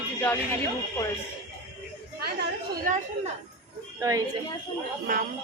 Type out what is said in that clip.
জলি দিদি বুক করেছে। তো এই যে মাম।